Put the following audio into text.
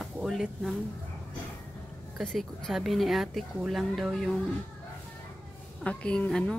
Ako ulit ng, kasi sabi ni ate kulang daw yung aking ano.